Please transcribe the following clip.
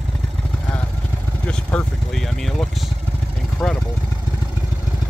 Just perfectly. I mean, it looks incredible.